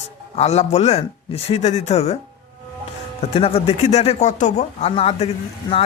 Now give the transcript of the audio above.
আল্লাহ বললেন যে সিজদা দিতে হবে। তা তেনাকে দেখি দেওয়াটাই কর্তব্য, আর না দেখি না।